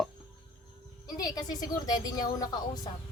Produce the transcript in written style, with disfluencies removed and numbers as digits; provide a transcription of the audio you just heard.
Hindi, kasi siguro dahil di niya ako nakausap.